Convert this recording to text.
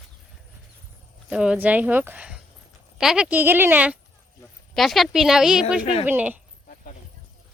তো যাই হোক, কাকা কি গেলি না ঘাস কাটবি না? ই পরিষ্কার করবি না?